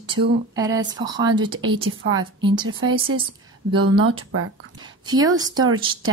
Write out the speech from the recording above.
Two RS-485 interfaces will not work. Fuel storage tank.